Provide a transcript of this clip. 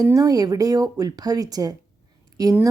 എന്നോ എവിടെയോ ഉത്ഭവിച്ച് ഇന്നും.